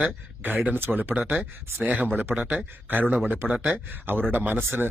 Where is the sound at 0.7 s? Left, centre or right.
Right.